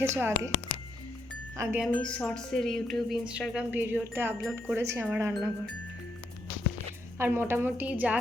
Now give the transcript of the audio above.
দেখেছো আগে আগে আমি শর্টসের ইউটিউব, ইনস্টাগ্রাম ভিডিওতে আপলোড করেছি আমার রান্নাঘর। আর মোটামুটি যা।